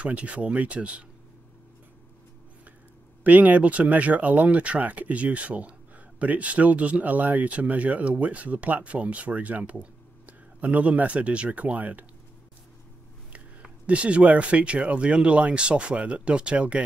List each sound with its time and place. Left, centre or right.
0.0 s speech: right
3.3 s speech: right
13.3 s speech: right